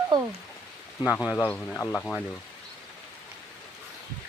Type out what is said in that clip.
না কমে যাবো না, আল্লাহ কমাই দেবো।